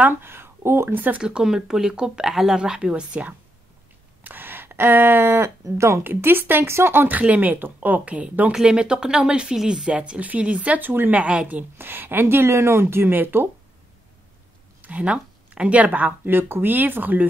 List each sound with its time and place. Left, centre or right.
0.0 s speech: right
1.2 s speech: centre; by 13.5 s right
14.8 s speech: centre